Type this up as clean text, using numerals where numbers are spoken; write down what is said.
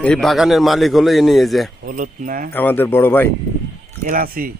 এই বাগানের মালিক হলো ইনি, এই যে হলুদ না আমাদের বড় ভাই। এলাচি।